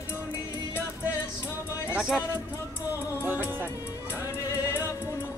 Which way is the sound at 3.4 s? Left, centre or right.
Right.